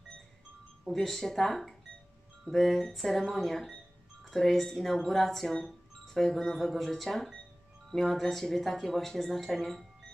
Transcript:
Ubierz się tak, by ceremonia, która jest inauguracją Twojego nowego życia, miała dla Ciebie takie właśnie znaczenie.